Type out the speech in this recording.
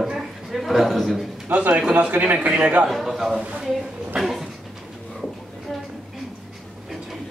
Prea târziu. Nu o să recunoască nimeni că e ilegal. Portocală.